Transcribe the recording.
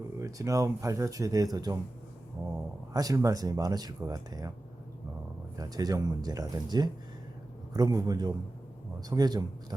지나온 발자취에 대해서 좀 하실 말씀이 많으실 것 같아요. 자, 재정 문제라든지 그런 부분 좀 소개 좀 부탁.